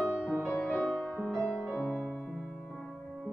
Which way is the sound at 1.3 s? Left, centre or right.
Centre.